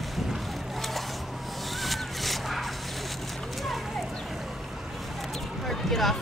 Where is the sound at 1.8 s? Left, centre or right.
Centre.